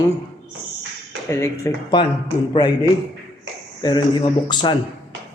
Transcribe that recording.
Electric fan nung Friday, pero hindi mabuksan.